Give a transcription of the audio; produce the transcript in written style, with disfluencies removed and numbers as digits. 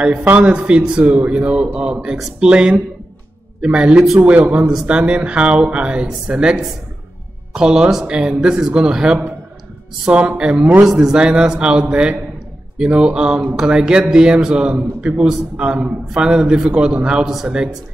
I found it fit to, you know, explain in my little way of understanding how I select colors, and this is going to help some and most designers out there, you know, because I get DMs on people's finding it difficult on how to select.